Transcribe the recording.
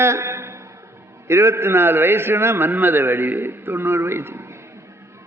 24 வயசுனா மன்மத வடிவு, 90 வயசு.